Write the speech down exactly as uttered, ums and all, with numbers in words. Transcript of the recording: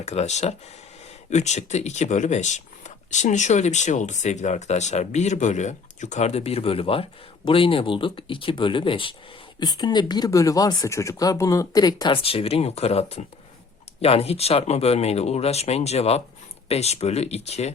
Arkadaşlar. üç çıktı, iki bölü beş. Şimdi şöyle bir şey oldu sevgili arkadaşlar. bir bölü, yukarıda bir bölü var. Burayı ne bulduk? iki bölü beş. Üstünde bir bölü varsa çocuklar bunu direkt ters çevirin, yukarı atın. Yani hiç çarpma bölmeyle uğraşmayın. Cevap beş bölü iki.